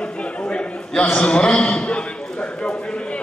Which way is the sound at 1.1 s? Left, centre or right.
Left.